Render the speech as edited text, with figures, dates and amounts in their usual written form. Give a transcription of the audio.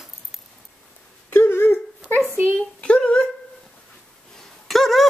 Kitty! Chrissy! Kitty! Kitty!